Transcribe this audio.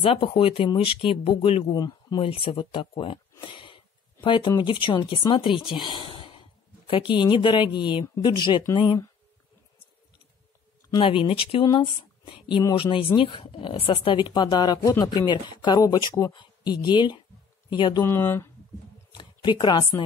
Запах у этой мышки бугульгум, мыльце вот такое. Поэтому, девчонки, смотрите, какие недорогие, бюджетные новиночки у нас. И можно из них составить подарок. Вот, например, коробочку и гель, я думаю, прекрасный.